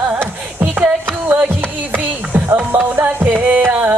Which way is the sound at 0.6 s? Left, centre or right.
Right.